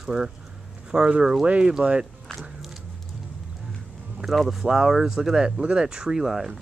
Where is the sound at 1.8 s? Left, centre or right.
Right.